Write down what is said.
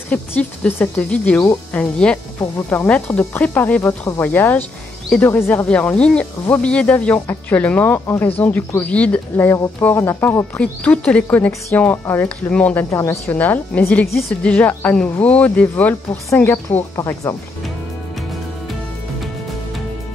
Descriptif de cette vidéo un lien pour vous permettre de préparer votre voyage et de réserver en ligne vos billets d'avion. Actuellement, en raison du Covid, l'aéroport n'a pas repris toutes les connexions avec le monde international, mais il existe déjà à nouveau des vols pour Singapour par exemple.